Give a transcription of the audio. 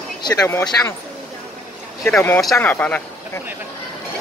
食到無聲，食到無聲啊，飯啊。